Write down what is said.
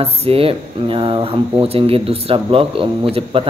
से हम पहुंचेंगे दूसरा ब्लॉक। मुझे पता।